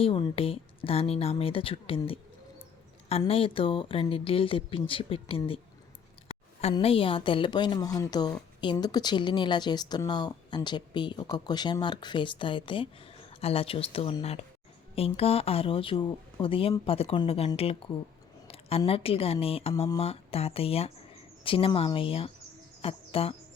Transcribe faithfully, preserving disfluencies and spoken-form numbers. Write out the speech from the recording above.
ఉంటే దాన్ని నా మీద చుట్టింది. అన్నయ్యతో రెండు ఇడ్లీలు తెప్పించి పెట్టింది. అన్నయ్య తెల్లపోయిన మొహంతో ఎందుకు చెల్లిని ఇలా చేస్తున్నావు అని చెప్పి ఒక క్వశ్చన్ మార్క్ ఫేస్తో అయితే అలా చూస్తూ ఉన్నాడు. ఇంకా ఆ రోజు ఉదయం పదకొండు గంటలకు అన్నట్లుగానే అమ్మమ్మ, తాతయ్య, చిన్న మామయ్య, అత్త.